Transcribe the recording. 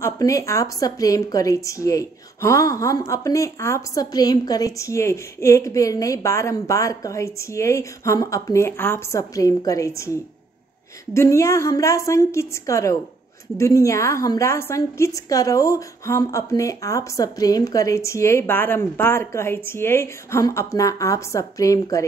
अपने आपसँ प्रेम करै छियै। हँ, हम अपने आपसँ प्रेम करै छियै। एक बेर नहि, बारम्बार कहै छियै, हम अपने आपसँ प्रेम करै छी। दुनिया हमरा सङ्ग किछु करौ, दुनिया हमरा सङ्ग किछु करौ, हम अपने आपसँ प्रेम करै छियै। बारम्बार कहै छियै, हम अपना आपसँ प्रेम करै।